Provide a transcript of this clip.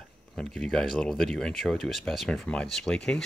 I'm going to give you guys a little video intro to a specimen from my display case.